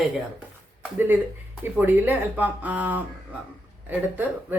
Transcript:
കയറും. ഇതിൽ ഈ പൊടിയിൽ അല്പം എടുത്ത്.